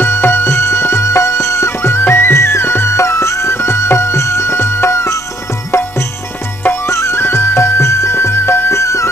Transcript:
(no speech)